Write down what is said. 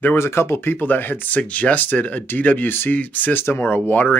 There was a couple people that had suggested a DWC system or a water